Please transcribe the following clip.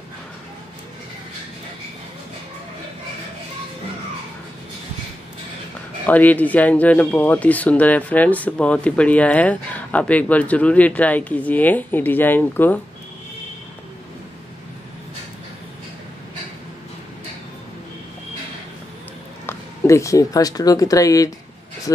और ये डिज़ाइन जो है ना बहुत ही सुंदर है फ्रेंड्स, बहुत ही बढ़िया है। आप एक बार ज़रूर ये ट्राई कीजिए ये डिज़ाइन को। देखिए फर्स्ट रो की तरह ये।